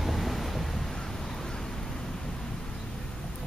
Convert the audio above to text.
(no speech)